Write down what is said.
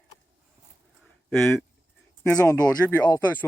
Ne zaman doğuracak? Bir 6 ay sonra.